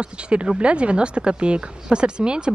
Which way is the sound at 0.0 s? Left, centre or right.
Right.